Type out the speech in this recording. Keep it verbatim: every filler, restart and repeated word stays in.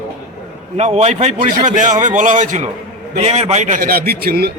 না, ওয়াইফাই পরিষেবা দেওয়া হবে বলা হয়েছিল, ডিএম এর বাইট আছে। না, দিচ্ছে। উনি।